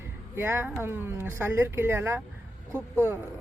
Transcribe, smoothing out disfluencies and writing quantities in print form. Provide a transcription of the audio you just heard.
या साल्हेर किल्ल्याला खूप.